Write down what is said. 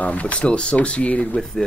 But still associated with